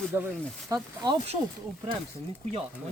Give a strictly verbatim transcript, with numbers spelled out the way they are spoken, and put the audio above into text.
Дави вниз. Та, а об що упремся, ніхуя.